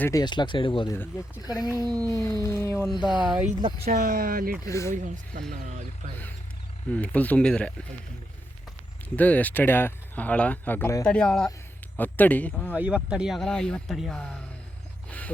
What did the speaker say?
ಎಷ್ಟು ಲಕ್ಷ ಹಿಡಿಬೋದು ಇದು? ಹೆಚ್ಚು ಕಡಿಮೆ ಒಂದು 5 ಲಕ್ಷ ಲೀಟ್ರ್ ಹಿಡಿಬೋದು ಅನ್ಸುತ್ತೆ ನನ್ನ ಅಭಿಪ್ರಾಯ. ಫುಲ್ ತುಂಬಿದರೆ. ಇದು ಎಷ್ಟಡಿ ಆಳ, ಅಗಲ? 10 ಅಡಿ ಆಳ. 10 ಅಡಿ? 50 ಅಡಿ ಅಗಲ, 50 ಅಡಿ.